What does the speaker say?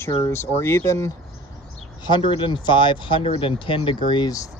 Or even 105, 110 degrees.